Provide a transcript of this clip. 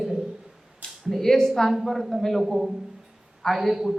અને એ સ્થાન પર તમે લોકો આજે.